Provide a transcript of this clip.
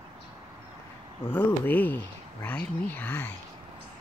Ooh-wee, ride me high.